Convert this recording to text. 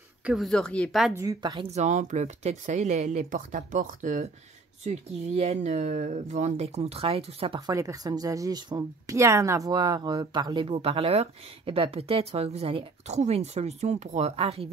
Que vous auriez pas dû, par exemple, peut-être, vous savez, les porte-à-porte, ceux qui viennent vendre des contrats et tout ça, parfois les personnes âgées se font bien avoir par les beaux parleurs. Et bien peut-être vous allez trouver une solution pour arriver.